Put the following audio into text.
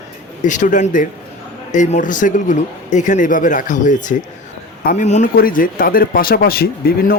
স্টুডেন্টদের এই মোটরসাইকেলগুলো এখানে এভাবে রাখা হয়েছে। আমি মনে করি যে তাদের পাশাপাশি বিভিন্ন।